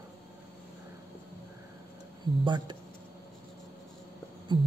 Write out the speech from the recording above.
But.